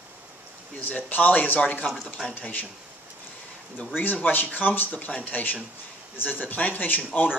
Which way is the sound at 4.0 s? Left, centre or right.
Left.